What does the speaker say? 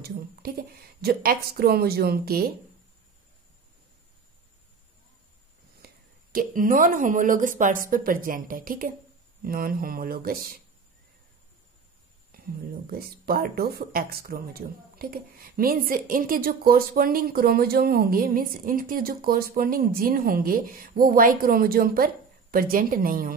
ठीक है, जो एक्स क्रोमोसोम के non homologous parts पर प्रेजेंट है, ठीक है, non homologous part of X chromosome, ठीक है। मीन्स इनके जो कोरस्पॉन्डिंग क्रोमोसोम होंगे, मीन्स इनके जो कोरस्पॉन्डिंग जीन होंगे वो वाई क्रोमोसोम पर प्रेजेंट नहीं होंगे।